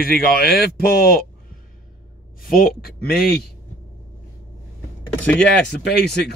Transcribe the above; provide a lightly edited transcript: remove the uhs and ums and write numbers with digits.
He got Earthport. Fuck me. So yeah, so basically.